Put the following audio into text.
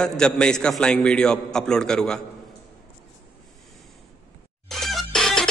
जब मैं इसका flying video upload करूँगा।